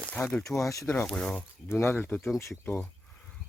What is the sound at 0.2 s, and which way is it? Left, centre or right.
Speech, left.